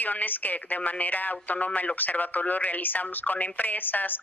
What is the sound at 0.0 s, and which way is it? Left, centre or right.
Speech, left.